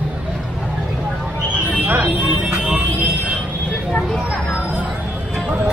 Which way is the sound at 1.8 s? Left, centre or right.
Right.